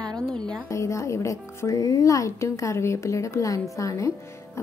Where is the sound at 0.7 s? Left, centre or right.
Left.